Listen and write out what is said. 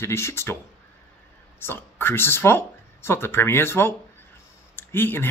To this shitstorm. It's not Cruise's fault. It's not the Premier's fault. He